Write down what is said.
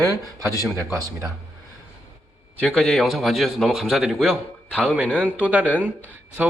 봐주시면 될 것 같습니다. 지금까지 영상 봐주셔서 너무 감사드리고요. 다음에는 또 다른 서울